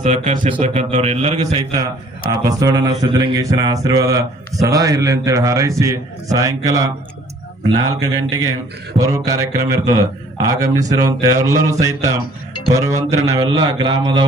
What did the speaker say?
ಸಹಕರಿಸಿರ್ತಕ್ಕಂಥವ್ರು ಎಲ್ಲರಿಗೂ ಸಹಿತ ಆ ಬಸವಣ್ಣನ ಸಿದ್ಧಲಿಂಗೇಶನ ಆಶೀರ್ವಾದ ಸದಾ ಇರಲಿ ಅಂತೇಳಿ ಹಾರೈಸಿ, ಸಾಯಂಕಾಲ 4 ಗಂಟೆಗೆ ಪರ್ವ ಕಾರ್ಯಕ್ರಮ ಇರ್ತದ. ಆಗಮಿಸಿರುವಂತ ಎಲ್ಲರೂ ಸಹಿತ ಪರ್ವಂತರ ನಾವೆಲ್ಲ ಗ್ರಾಮದ.